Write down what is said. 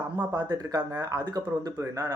அம்மா பார்த்துட்டு இருக்காங்க. அதுக்கப்புறம் வந்து பார்த்தீங்கன்னா,